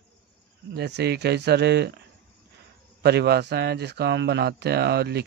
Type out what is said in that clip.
जैसे कई सारे परिभाषाएँ हैं जिसका हम बनाते हैं और लिख।